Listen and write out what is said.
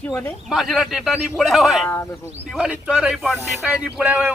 માજરા ટેટા નહીં બોલ્યા હોય. દિવાળી તો રહી પણ ટેટા નહીં બોલ્યા હોય.